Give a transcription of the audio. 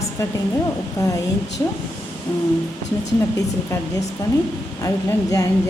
Cutting 1 inch చిన్న చిన్న పీసులు కట్ చేసుకొని వాటిని జాయిన్.